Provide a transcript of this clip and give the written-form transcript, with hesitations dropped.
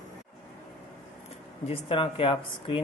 जिस तरह के आप स्क्रीन।